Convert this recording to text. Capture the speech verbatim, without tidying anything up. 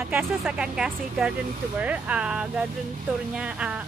Kak Ses akan kasih garden tour, uh, garden tournya uh,.